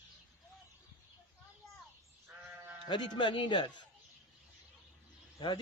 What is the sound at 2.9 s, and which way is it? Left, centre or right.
Speech, left.